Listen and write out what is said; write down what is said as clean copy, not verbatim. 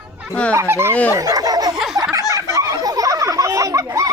আরে।